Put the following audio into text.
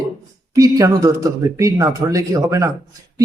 পীর কেন ধরতে হবে? পীর না ধরলে কি হবে না?